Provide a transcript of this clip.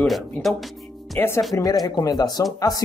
Então, essa é a primeira recomendação. A